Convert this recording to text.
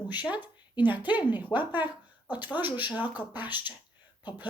Usiadł i na tylnych łapach otworzył szeroko paszczę.